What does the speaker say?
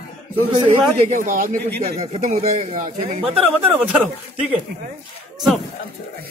तो एक ही जगह बाद में कुछ खत्म होता है 6 महीने। बता रहा, बता रहा, बता रहा हूँ, ठीक है सब।